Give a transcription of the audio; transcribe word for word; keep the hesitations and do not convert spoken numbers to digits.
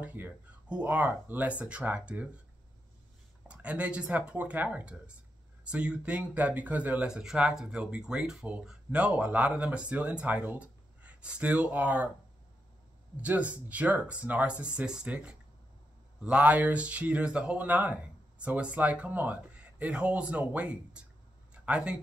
Here who are less attractive and they just have poor characters. So you think that because they're less attractive, they'll be grateful. No, a lot of them are still entitled, still are just jerks, narcissistic, liars, cheaters, the whole nine. So it's like, come on, it holds no weight. I think.